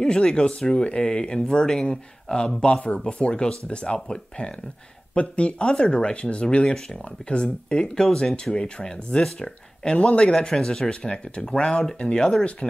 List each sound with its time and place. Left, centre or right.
0.0 s speech: centre